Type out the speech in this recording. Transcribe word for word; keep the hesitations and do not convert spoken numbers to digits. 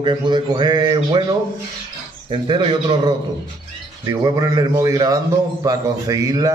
Que pude coger bueno, entero y otro roto. Digo, voy a ponerle el móvil grabando para conseguirla.